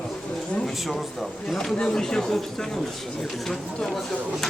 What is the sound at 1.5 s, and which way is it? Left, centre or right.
Speech, centre.